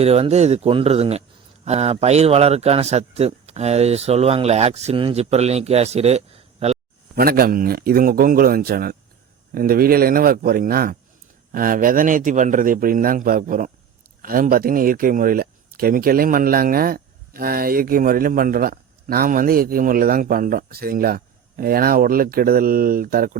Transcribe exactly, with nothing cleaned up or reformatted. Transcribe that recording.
இது வந்து இது கொன்றுதுங்க. பயிர் வளருக்கான சத்து சொல்லுவாங்களே, ஆக்சின், ஜிப்ரலினிக் ஆசிடு. வணக்கம்ங்க, இது உங்கள் கொங்குழவன் சேனல். இந்த வீடியோவில் என்ன பார்க்க போகிறீங்கன்னா, விதை நேர்த்தி பண்ணுறது எப்படின்னு தாங்க பார்க்க போகிறோம். அதுவும் பார்த்தீங்கன்னா இயற்கை முறையில் கெமிக்கல்லையும் பண்ணலாங்க, இயற்கை முறையிலும் பண்ணுறோம். நாம் வந்து இயற்கை முறையில் தாங்க பண்ணுறோம், சரிங்களா? ஏன்னா உடலுக்கு கெடுதல் தரக்கூடிய.